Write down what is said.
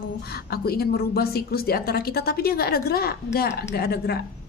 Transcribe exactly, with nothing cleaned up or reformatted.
Aku ingin merubah siklus di antara kita, tapi dia nggak ada gerak, nggak nggak ada gerak.